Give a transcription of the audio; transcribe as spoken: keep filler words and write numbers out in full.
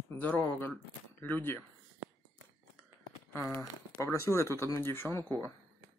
Здорово, люди. А, попросил я тут одну девчонку.